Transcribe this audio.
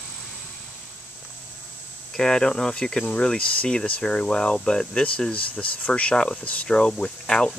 Okay, I don't know if you can really see this very well, but this is the first shot with the strobe without